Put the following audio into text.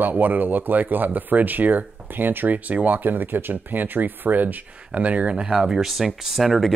About what it'll look like. You'll have the fridge here, pantry. So you walk into the kitchen, pantry, fridge, and then you're gonna have your sink centered.